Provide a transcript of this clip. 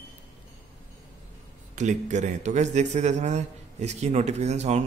Click करें। तो guys देख सकते हैं जैसे मैंने इसकी नोटिफिकेशन साउंड।